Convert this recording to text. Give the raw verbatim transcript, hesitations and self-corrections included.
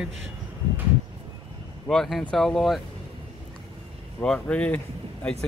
Right hand tail light, right rear, A T.